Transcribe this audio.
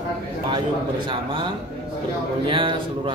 Payung bersama berkumpulnya seluruh.